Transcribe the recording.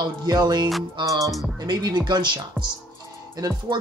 Yelling, and maybe even gunshots. And unfortunately,